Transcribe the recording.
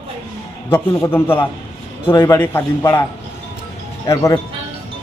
দক্ষিণ কদমতলা, চুরাইবাড়ি, খাদিমপাড়া, এরপরে।